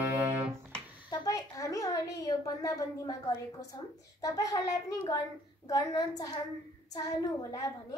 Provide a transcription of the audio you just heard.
हामीहरूले यो बन्दाबन्दीमा गरेको छौँ। तपाईँहरूलाई पनि गर्न चाहनुहोला भने।